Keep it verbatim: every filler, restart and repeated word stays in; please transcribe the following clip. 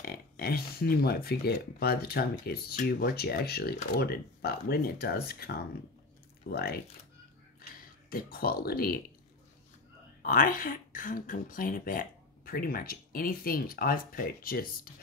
And you might forget by the time it gets to you what you actually ordered. But when it does come, like, the quality, I can't complain about pretty much anything I've purchased.